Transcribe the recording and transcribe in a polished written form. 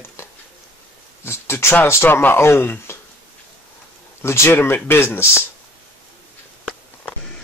To try to start my own legitimate business.